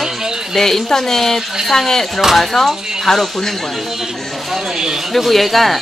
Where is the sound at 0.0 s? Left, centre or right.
Centre.